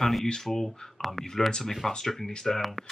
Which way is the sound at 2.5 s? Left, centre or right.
Centre.